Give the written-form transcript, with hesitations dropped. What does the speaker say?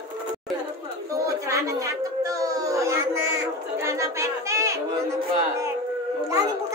Tuh, celana cakep tuh. Celana pendek. Coba dibuka. Jangan dibuka.